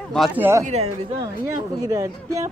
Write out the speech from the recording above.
माथि पुगिरहेको रहेछ, यहाँ पुगिरहेको, त्यहाँ।